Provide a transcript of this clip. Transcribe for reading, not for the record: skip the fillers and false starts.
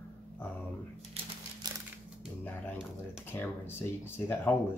And not angle it at the camera, and see, you can see that hole is